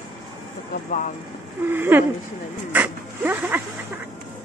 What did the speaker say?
Kabang.